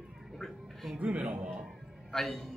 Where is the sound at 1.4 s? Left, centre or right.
Centre.